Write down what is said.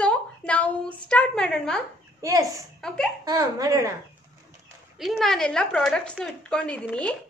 So ನಾವು start ಮಾಡೋಣ. S. Okay, ಹಾಂ, ಮಾಡೋಣ. ಇಲ್ಲಿ ನಾನೆಲ್ಲ ಪ್ರಾಡಕ್ಟ್ಸ್ನು ಇಟ್ಕೊಂಡಿದ್ದೀನಿ.